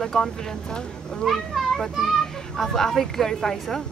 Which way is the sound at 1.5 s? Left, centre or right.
Centre.